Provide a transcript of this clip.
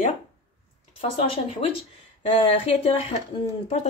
Façon عشان نحوج خياتي راح.